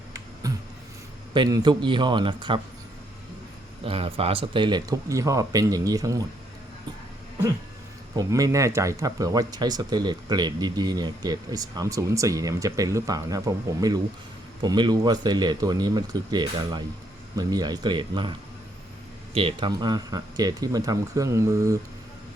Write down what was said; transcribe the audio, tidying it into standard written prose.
เป็นทุกยี่ห้อนะครับ ฝาสเตนเลสทุกยี่ห้อเป็นอย่างนี้ทั้งหมด ผมไม่แน่ใจถ้าเผื่อว่าใช้สเตนเลสเกรดดีๆเนี่ยเกรดไอ้304เนี่ยมันจะเป็นหรือเปล่านะผมไม่รู้ว่าสเตนเลสตัวนี้มันคือเกรดอะไร มันมีหลายเกรดมาก เกรดทำอาหารเกรดที่มันทำเครื่องมือ